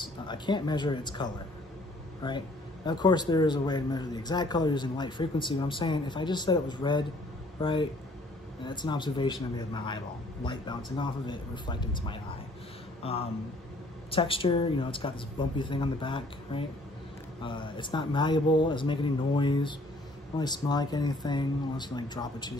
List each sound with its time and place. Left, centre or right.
0.0 s speech: centre